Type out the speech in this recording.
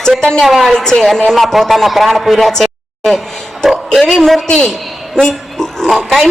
ચૈતન્યવાળી છે અને એમાં પોતાના પ્રાણ પૂર્યા છે. તો એવી મૂર્તિ કાયમી.